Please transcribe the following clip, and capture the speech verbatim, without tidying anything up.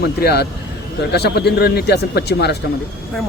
मंत्री आहात, तर कशा पद्धतीने रणनीती असेल पश्चिम महाराष्ट्रामध्ये? नाही.